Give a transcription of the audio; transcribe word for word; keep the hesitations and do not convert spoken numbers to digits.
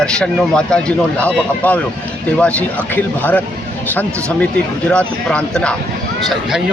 દર્શનનો માતાજીનો લાભ અપાવ્યો તેવા શ્રી અખિલ ભારત સંત સમિતિ ગુજરાત પ્રાંતના. સંયોજક.